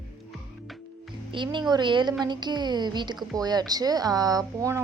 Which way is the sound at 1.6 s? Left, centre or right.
Right.